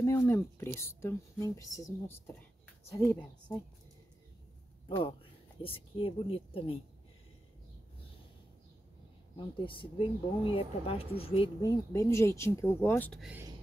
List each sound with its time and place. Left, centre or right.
0.0 s a sound: centre
0.7 s speech: centre
4.8 s a woman's voice: left
9.7 s speech: left; by 13.3 s centre
13.3 s speech: centre